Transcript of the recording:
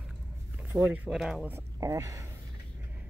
$44 off.